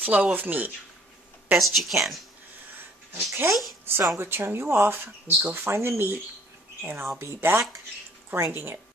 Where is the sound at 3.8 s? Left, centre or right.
Right.